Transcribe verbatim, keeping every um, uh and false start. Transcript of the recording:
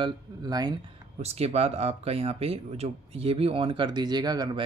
Line. उसके बाद आपका यहाँ पे जो ये भी ऑन कर दीजिएगा अगर।